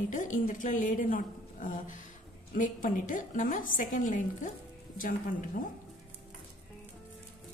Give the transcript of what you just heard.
இந்த இடத்துல ladder not make பண்ணிட்டு நம்ம செகண்ட் லைனுக்கு ஜம்ப் பண்ணுறோம்.